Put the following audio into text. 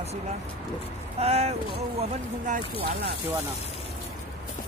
是吧？哎，我们现在去完了。去完了。